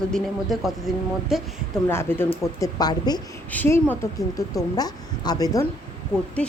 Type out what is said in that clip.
দিনের মধ্যে, কতদিনের মধ্যে তোমরা আবেদন করতে পারবে, সেই মতো কিন্তু তোমরা আবেদন করতে।